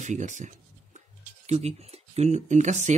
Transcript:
Figure से, क्योंकि इनका सेम।